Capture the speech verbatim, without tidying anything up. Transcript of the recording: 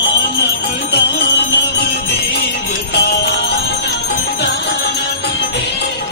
मानव दानव देवता।